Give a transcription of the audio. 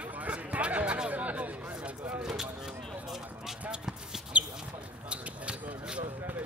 I go on Saturday. I gotta go with my girl. I'm gonna fucking.